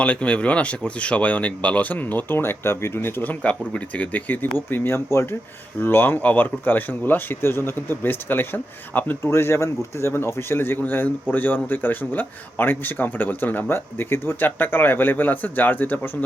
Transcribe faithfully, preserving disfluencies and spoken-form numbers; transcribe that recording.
আলাইকুম এভরিওয়ান, আশা করছি সবাই অনেক ভালো আছেন। নতুন একটা ভিডিও নিয়ে চলে আসলাম কাপড় বিডি থেকে। দেখিয়ে দিব প্রিমিয়াম কোয়ালিটির লং ওভারকোট কালেকশনগুলো, শীতের জন্য কিন্তু বেস্ট কালেকশন। আপনি ট্যুরে যাবেন, ঘুরতে যাবেন, অফিসিয়ালি যে কোনো জায়গায় কিন্তু পরে যাওয়ার মতো এই কালেকশনগুলো অনেক বেশি কমফোর্টেবল। চলুন আমরা দেখিয়ে দিব, চারটা কালার অ্যাভেলেবেল আছে, যার যেটা পছন্দ।